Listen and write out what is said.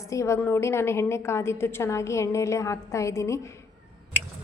ಇವಾಗ ನೋಡಿ, ನಾನು ಎಣ್ಣೆ ಕಾದಿತ್ತು ಚೆನ್ನಾಗಿ, ಎಣ್ಣೆಯಲ್ಲೇ ಹಾಕ್ತಾಯಿದ್ದೀನಿ.